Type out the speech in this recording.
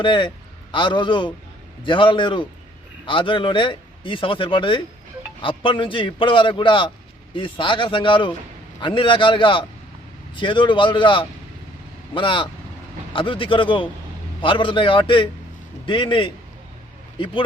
ఆ రోజు జవహర్లాల్ నెహ్రూ ఆధ్వర్యంలోనే ఈ సంస్థ ఏర్పడ్డది. అప్పటి నుంచి ఇప్పటి వరకు కూడా ఈ సహకార సంఘాలు అన్ని రకాలుగా చేదోడు వాదోడుగా మన అభివృద్ధి కొరకు పాటుపడుతున్నాయి. కాబట్టి దీన్ని ఇప్పుడు.